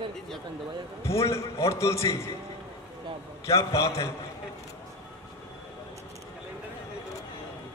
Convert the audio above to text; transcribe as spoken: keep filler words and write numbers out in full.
फूल और तुलसी, क्या बात है।